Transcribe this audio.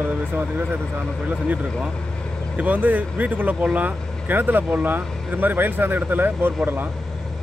விவசாயத்துக்கு சார்ந்த தொழிலை செஞ்சுட்டு இருக்கோம். இப்போ வந்து வீட்டுக்குள்ளே போடலாம், கிணத்துல போடலாம், இது மாதிரி வயல் சார்ந்த இடத்துல போர் போடலாம்.